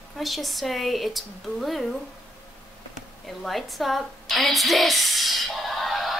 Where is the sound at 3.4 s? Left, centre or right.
Centre.